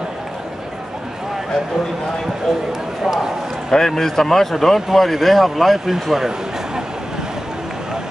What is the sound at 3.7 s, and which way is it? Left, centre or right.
Speech, centre.